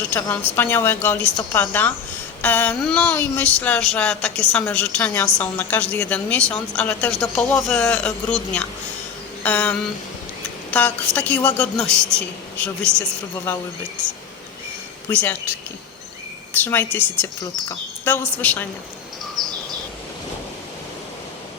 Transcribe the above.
Życzę Wam wspaniałego listopada. No i myślę, że takie same życzenia są na każdy jeden miesiąc, ale też do połowy grudnia. Tak, w takiej łagodności, żebyście spróbowały być. Buziaczki. Trzymajcie się cieplutko. Do usłyszenia.